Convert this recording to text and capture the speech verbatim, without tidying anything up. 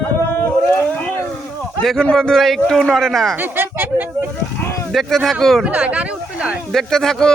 দেখুন বন্ধুরা, একটু নড়ে না। দেখতে থাকুন, দেখতে থাকুন।